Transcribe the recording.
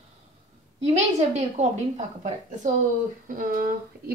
Image எப்படி இருக்கும் அப்படின்னு பார்க்க போகிறேன். ஸோ.